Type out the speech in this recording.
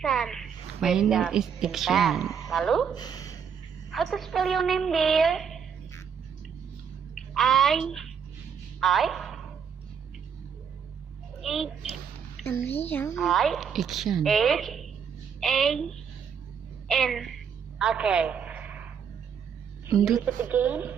My name is Ikshan. Lalu, how to spell your name, dear? I I H Namanya siapa? I Ikshan. H A N. Okay. Endut. Repeat again.